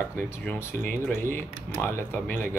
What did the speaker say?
Dentro de um cilindro aí, malha tá bem legal.